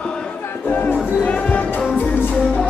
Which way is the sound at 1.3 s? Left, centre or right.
Left.